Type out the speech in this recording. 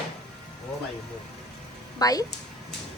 हो बाई, हो. बाई.